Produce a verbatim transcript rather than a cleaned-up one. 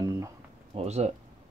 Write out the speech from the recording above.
What was it?